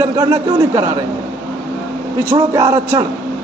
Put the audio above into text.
जनगणना क्यों नहीं करा रहे हैं? पिछड़ों के आरक्षण।